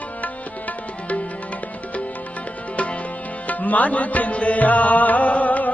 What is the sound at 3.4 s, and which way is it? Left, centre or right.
Music, left.